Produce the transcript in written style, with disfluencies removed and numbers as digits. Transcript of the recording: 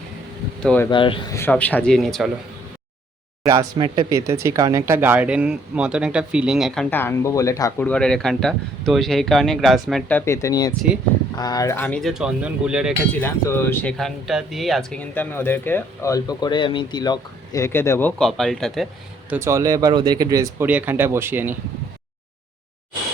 তো এবার সব সাজিয়ে নিয়ে চলো। গ্রাস ম্যাটটা পেতেছি কারণ একটা গার্ডেন মতন একটা ফিলিং এখানটা আনবো বলে ঠাকুর ঘরের এখানটা, তো সেই কারণে গ্রাস ম্যাটটা পেতে নিয়েছি। আর আমি যে চন্দন গুলে রেখেছিলাম, তো সেখানটা দিয়েই আজকে কিন্তু আমি ওদেরকে অল্প করে আমি তিলক এঁকে দেবো কপালটাতে। তো চলো এবার ওদেরকে ড্রেস পরিয়ে এখানটায় বসিয়ে নিই।